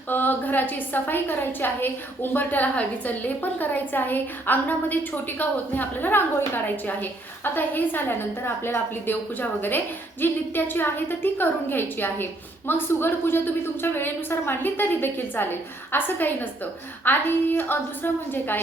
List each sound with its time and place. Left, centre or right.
0.1 s a woman's voice: left